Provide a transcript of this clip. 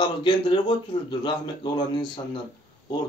Alır kendileri götürürdü rahmetli olan insanlar. Orada.